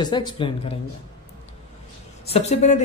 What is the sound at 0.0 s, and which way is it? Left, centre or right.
Speech, centre.